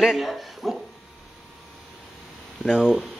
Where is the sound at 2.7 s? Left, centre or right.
Centre.